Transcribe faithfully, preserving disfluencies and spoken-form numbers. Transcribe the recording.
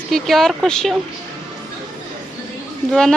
Скільки аркушів? дванадцять.